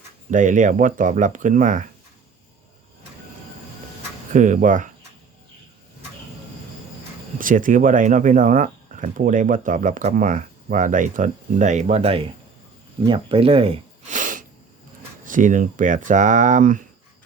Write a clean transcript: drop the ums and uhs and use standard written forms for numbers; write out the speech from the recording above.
ได้แล้วบ่ตอบรับขึ้นมา คือบ่ เสียถือบ่ได้เนาะพี่น้องเนาะคันผู้ใดบ่ตอบรับกลับมา ว่าได้ทได้บ่ได้ เงียบไปเลย 4183